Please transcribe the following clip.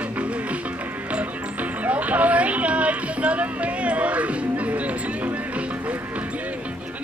Oh, Paulina, it's another friend.